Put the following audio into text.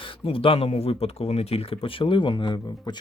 Ну, в даному випадку вони тільки почали, вони почали.